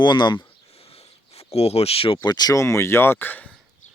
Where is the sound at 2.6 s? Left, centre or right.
Left.